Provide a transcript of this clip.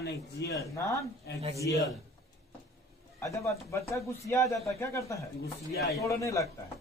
Axial. Non axial. और जब बच्चा गुस्सिया जाता है क्या करता है? गुस्सिया। तोड़ने लगता है।